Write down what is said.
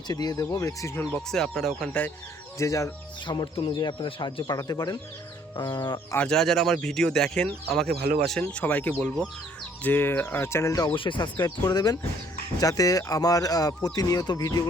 দিয়ে দেবো ডেসক্রিপশন বক্সে, আপনারা ওখানটায় যে যার সামর্থ্য অনুযায়ী আপনারা সাহায্য পাঠাতে পারেন। আর যারা যারা আমার ভিডিও দেখেন, আমাকে ভালোবাসেন, সবাইকে বলবো যে চ্যানেলটা অবশ্যই সাবস্ক্রাইব করে দেবেন, যাতে আমার প্রতিনিয়ত ভিডিও।